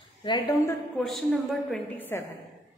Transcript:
Write down the question number 27.